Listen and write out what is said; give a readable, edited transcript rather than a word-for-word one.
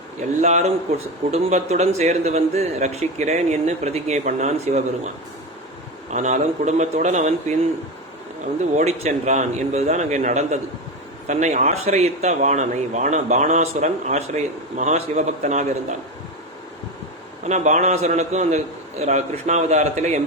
எல்லாரும் குடும்பத்துடன் சேர்ந்து வந்து ரட்சிக்கிறேன் என்று பிரதிஜை பண்ணான் சிவபெருமான். ஆனாலும் குடும்பத்துடன் அவன் பின் வந்து ஓடிச் சென்றான் என்பதுதான் அங்கே நடந்தது. தன்னை ஆசிரயித்த வாணனை, பாணாசுரன் மகா சிவபக்தனாக இருந்தான். ஆனால் பாணாசுரனுக்கும் அந்த கிருஷ்ணாவதாரத்தில்.